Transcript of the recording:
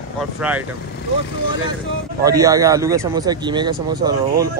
और fry item. और ये आ गया आलू का समोसा, कीमे का समोसा, रोल।